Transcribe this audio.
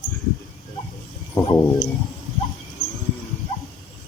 โอ้โห